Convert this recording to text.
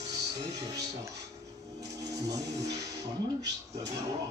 Save yourself money with Funnelers? That's not wrong.